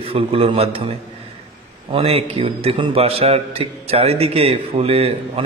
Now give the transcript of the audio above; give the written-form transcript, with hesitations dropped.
ফুলগুলোর মাধ্যমে। অনেক কিউট। দেখুন বাসার ঠিক চারিদিকে ফুলে।